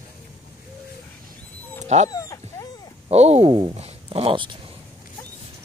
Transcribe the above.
Up. Oh, almost.